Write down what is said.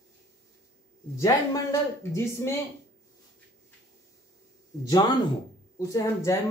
जैव मंडल जिसमें जान हो उसे हम जैव।